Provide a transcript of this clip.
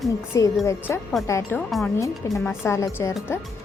Mix ചെയ്ത് വെച്ച potato, onion പിന്നെ മസാല ചേർത്ത്.